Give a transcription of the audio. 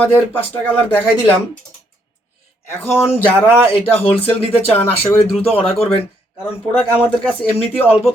আমাদের পাঁচটা কালার দেখাই দিলাম। এখন যারা এটা হোলসেল নিতে চান, আশা করি দ্রুত অর্ডার করবেন, কারণ প্রোডাক্ট আমাদের কাছে এমনিতেই অল্প।